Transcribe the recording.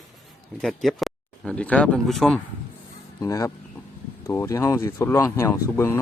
จะเก็บครับสวัสดีครับท่านผู้ชม นี่นะครับ ตัวที่เฮาสิทดลองเหี่ยวสู่เบิงเนาะ